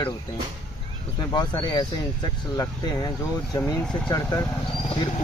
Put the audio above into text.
होते हैं उसमें बहुत सारे ऐसे इंसेक्ट्स लगते हैं जो ज़मीन से चढ़कर फिर।